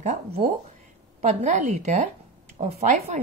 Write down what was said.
वो 15 लीटर और 500।